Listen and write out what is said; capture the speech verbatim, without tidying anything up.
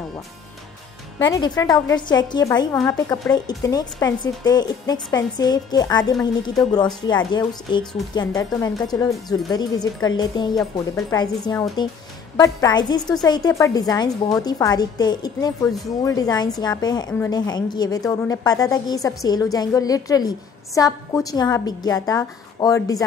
हुआ। मैंने different outlets check किए भाई, वहाँ पे कपड़े इतने एक्सपेंसिव थे, इतने एक्सपेंसिव कि आधे महीने की तो ग्रॉसरी आ जाए उस एक सूट के अंदर। तो मैंने कहा चलो जुलबरी विज़िट कर लेते हैं, ये अफोर्डेबल प्राइजेज़ यहाँ होते हैं। बट प्राइजेस तो सही थे पर डिज़ाइंस बहुत ही फारिग थे। इतने फजूल डिज़ाइंस यहाँ पे उन्होंने हैंग किए हुए थे और उन्हें पता था कि ये सब सेल हो जाएंगे और लिटरली सब कुछ यहाँ बिक गया था और डिज़ाइन।